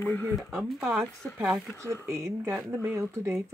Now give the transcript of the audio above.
We're here to unbox the package that Aiden got in the mail today.